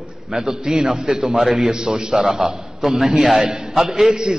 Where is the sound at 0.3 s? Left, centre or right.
Right.